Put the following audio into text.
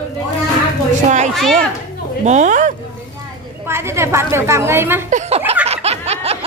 Xoay xuống. Bố. Quay thì để phát biểu cảm ngay mà.